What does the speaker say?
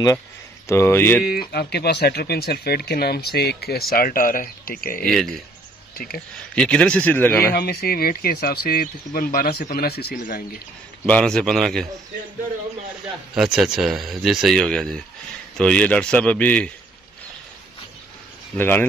तो ये आपके पास एट्रोपिन सल्फेट के नाम से एक साल्ट आ रहा है, ठीक है ये जी, ठीक है। ये कितने सीसी लगाना है? हम इसे वेट के हिसाब से तकरीबन 12 से 15 सीसी लगाएंगे। 12 से 15 के। अच्छा जी, सही हो गया जी। तो ये डॉक्टर साहब अभी लगाने।